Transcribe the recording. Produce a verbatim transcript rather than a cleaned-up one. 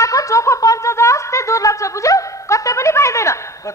चोखो पञ्च जस्तै दुर्लभ छ, बुझ्यौ? कतै पनि पाइँदैन।